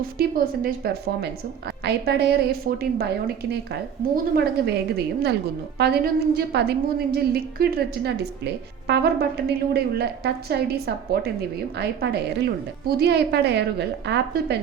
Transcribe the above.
50% പെർഫോമൻസും iPad air A14 ബയോണിക്കിനേക്കാൾ 3 മടങ്ങ് വേഗതയും നൽകുന്നു. 11 inch, 13 inch liquid retina display, power ബട്ടണിലൂടെയുള്ള touch ID support എന്നിവയും ഐപാഡ് എയറിലുണ്ട്. പുതിയ ഐപാഡ് എയറുകൾ ആപ്പിൾ.